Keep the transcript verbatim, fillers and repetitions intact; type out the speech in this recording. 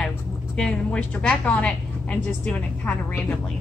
Getting the moisture back on it and just doing it kind of randomly.